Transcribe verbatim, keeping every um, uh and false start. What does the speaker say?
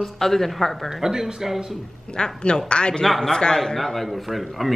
Other than heartburn. I did with Skylar too. Not, no, I did with But not not Skylar. like not like with Freddie. I mean.